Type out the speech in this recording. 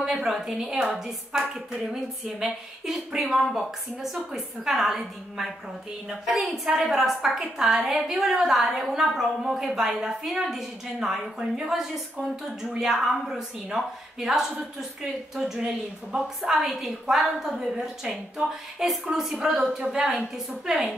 Myprotein e oggi spacchetteremo insieme il primo unboxing su questo canale di MyProtein. Per iniziare però a spacchettare vi volevo dare una promo che è valida fino al 10 gennaio con il mio codice sconto Giulia Ambrosino, vi lascio tutto scritto giù nell'info box, avete il 42% esclusi prodotti ovviamente supplementi.